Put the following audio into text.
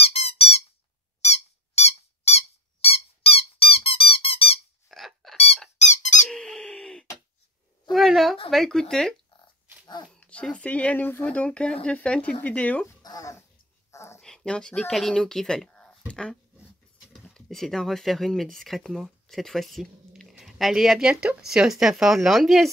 Voilà, bah écoutez, j'ai essayé à nouveau donc hein, de faire une petite vidéo. Non, c'est des câlinous qui veulent. Hein. J'essaie d'en refaire une, mais discrètement, cette fois-ci. Allez, à bientôt sur Staffordland, bien sûr.